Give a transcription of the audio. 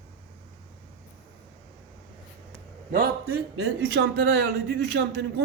Ne yaptı? Ben 3 amper ayarlıydı. 3 amperin.